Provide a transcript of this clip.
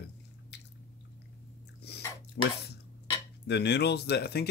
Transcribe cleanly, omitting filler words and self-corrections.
With the noodles, that I think